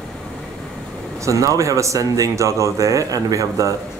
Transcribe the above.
So now we have a sending dog over there, and we have the